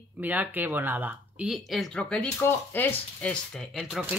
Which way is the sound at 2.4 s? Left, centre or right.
Left.